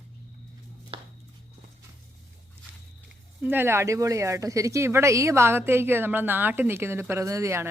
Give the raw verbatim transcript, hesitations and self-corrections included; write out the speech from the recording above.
എന്തായാലും അടിപൊളിയാട്ടോ. ശരിക്കും ഇവിടെ ഈ ഭാഗത്തേക്ക് നമ്മുടെ നാട്ടിൽ നിൽക്കുന്നൊരു പ്രതിനിധിയാണ്.